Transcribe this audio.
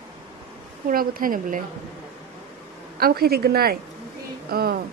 Pura bwthai no bwle. Abo khe rignai. Oh.